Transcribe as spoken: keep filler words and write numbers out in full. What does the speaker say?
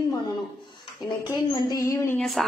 பண்ணணும். என்னை க்ளீன் பண்ணிட்டு ஈவினிங்காக.